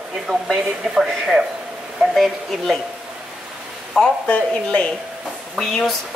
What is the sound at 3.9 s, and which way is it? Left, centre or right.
Speech, centre.